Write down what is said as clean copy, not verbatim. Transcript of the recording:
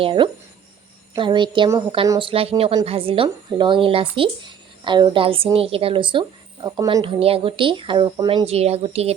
আৰু এতিয়া মই শুকান মছলাখিনি অকণ ভাজি ল'ম। লং, ইলাচি আৰু ডালচেনি এইকেইটা লৈছোঁ, অকণমান ধনিয়া গুটি আৰু অকণমান জিৰা গুটি।